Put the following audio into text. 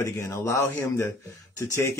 Again. Allow him to take